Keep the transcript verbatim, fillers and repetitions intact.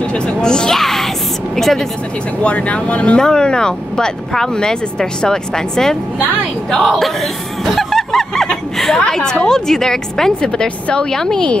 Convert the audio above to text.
Tastes like watermelon? Yes! Except like it doesn't taste like watered down watermelon. No, no, no. But the problem is, is they're so expensive. Nine dollars. I told you they're expensive, but they're so yummy.